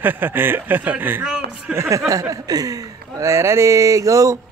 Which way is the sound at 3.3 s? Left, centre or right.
Right.